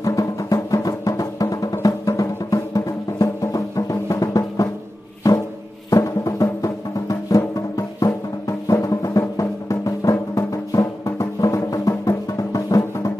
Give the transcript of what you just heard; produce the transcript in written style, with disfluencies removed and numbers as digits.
(no speech)